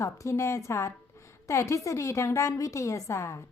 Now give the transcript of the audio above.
อบที่แน่ชัด แต่ทฤษฎีทางด้านวิทยาศาสตร์